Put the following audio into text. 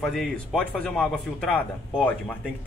Fazer isso. Pode fazer uma água filtrada? Pode, mas tem que